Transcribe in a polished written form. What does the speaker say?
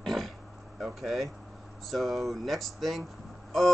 Okay, so next thing. Oh,